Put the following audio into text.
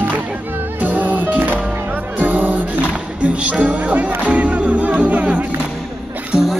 Toque, toque, toque.